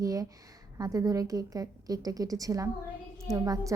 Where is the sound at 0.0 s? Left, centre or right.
Right.